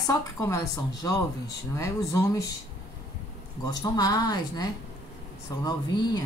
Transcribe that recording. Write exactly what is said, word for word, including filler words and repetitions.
Só que como elas são jovens, não é? Os homens gostam mais, né? São novinhas.